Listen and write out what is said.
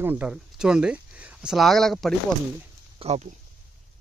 ఉంటారు. చూడండి, అసలు ఆగలేక పడిపోతుంది కాపు.